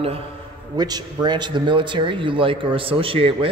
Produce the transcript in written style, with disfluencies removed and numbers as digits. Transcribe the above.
Which branch of the military you like or associate with.